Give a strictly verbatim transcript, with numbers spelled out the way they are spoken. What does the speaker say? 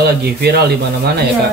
Lagi viral di mana-mana ya, Kak.